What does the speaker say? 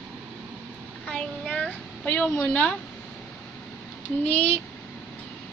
Ay na. Ayaw mo na? Nick.